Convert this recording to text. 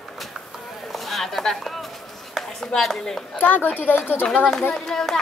आशीर्वाद दिले। कहाँ गयो त्यो दाइ, त्यो झोला गर्नु दाइ?